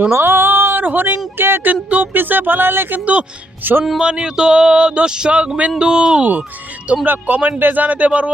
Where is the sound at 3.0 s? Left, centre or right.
Right.